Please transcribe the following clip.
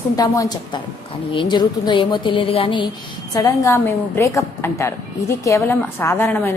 చేసుకుంటాము అని చెప్తారు. కానీ ఏం జరుగుతుందో ఏమో తెలియదు, కానీ సడన్ గా మేము బ్రేకప్ అంటారు. ఇది కేవలం సాధారణమైన.